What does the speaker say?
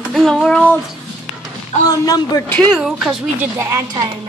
In the world, number 2, because we did the anti.